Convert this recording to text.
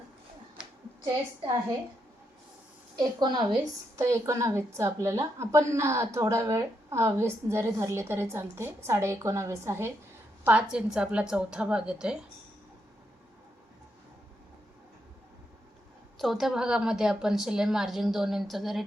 Chest आहे 19, तर 19चं आपल्याला आपण थोडा वेळ 20 जरी धरले तरी चालते. 19.5 आहे. 5 इंच आपला चौथा भाग येतोय. चौथ्या भागामध्ये आपण शिलाई मार्जिन 2 इंच जरी.